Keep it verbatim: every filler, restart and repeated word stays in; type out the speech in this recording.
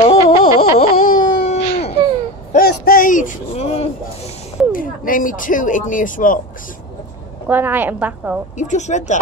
First page. Mm. Name me two igneous rocks. Granite and basalt. You've just read that.